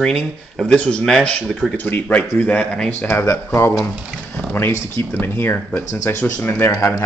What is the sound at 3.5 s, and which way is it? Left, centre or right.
Speech, left.